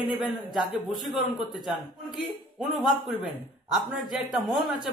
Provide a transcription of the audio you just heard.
নেবেন যাকে বশীকরণ করতে চান, কি অনুভব করবেন আপনার যে একটা মন আছে।